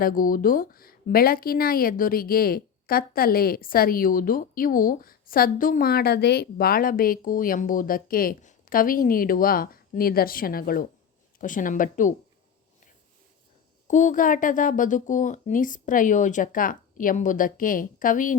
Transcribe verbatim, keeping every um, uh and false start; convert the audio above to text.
ಕರಗುವುದು, ಬೆಳಕಿನ ಎದುರಿಗೆ ಕತ್ತಲೆ ಸರಿಯುವುದು ಇವು ಸದ್ದು ಮಾಡದೆ ಬಾಳಬೇಕು ಎಂಬುದಕ್ಕೆ ಕವಿ ನೀಡುವ ನಿದರ್ಶನಗಳು. Question number two, ಕೂಗಾಟದ ಬದುಕು ನಿಷ್ಪ್ರಯೋಜಕ ಎಂಬುದಕ್ಕೆ ಕವಿ.